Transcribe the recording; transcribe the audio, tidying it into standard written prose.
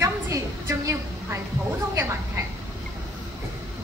今次仲要唔係普通嘅文劇。